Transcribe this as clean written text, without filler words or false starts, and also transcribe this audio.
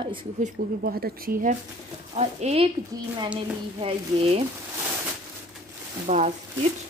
इसकी खुशबू भी बहुत अच्छी है। और एक जी मैंने ली है ये बास्केट।